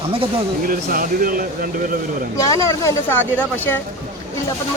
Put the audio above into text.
എങ്കിലും ഒരു സാധ്യതയുള്ള രണ്ടുപേരുടെ പേര് പറയാം. ഞാനായിരുന്നു എന്റെ സാധ്യത, പക്ഷേ ഇല്ല. അപ്പം.